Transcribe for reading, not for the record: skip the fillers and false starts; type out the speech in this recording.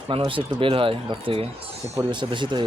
মানুষ একটু বের হয় ঘর থেকে, সেই পরিবেশটা দূষিত হয়ে।